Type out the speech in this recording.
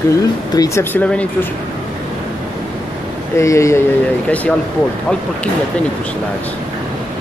Küll, tritsepsile venitus. Ei, ei, ei, ei, ei, käsi altpoolt, altpoolt kinni, et venitusse läheks.